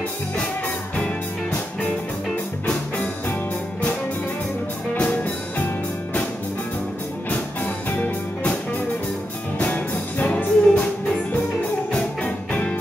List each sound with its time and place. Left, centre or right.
4.9 s music: left
7.2 s music: left
9.6 s music: left
11.9 s music: centre